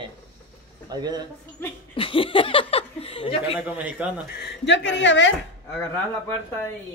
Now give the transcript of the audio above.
Ahí viene. Mexicana con mexicana. Yo quería ver. Agarrar la puerta y...